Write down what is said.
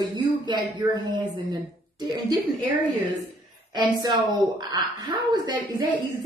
You got your hands in different areas. And so how is that? Is that easy?